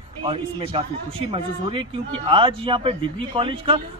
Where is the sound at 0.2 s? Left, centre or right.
Right.